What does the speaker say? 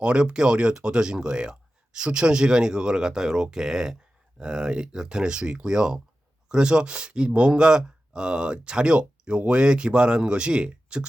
어렵게 얻어진 거예요. 수천 시간이 그거를 갖다 이렇게 나타낼 수 있고요. 그래서 이 뭔가 자료 요거에 기반한 것이 즉.